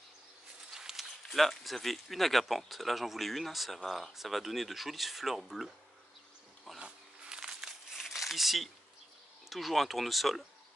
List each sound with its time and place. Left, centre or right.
0.7 s a sound: centre
1.3 s speech: centre
6.8 s crumpling: centre
9.5 s speech: centre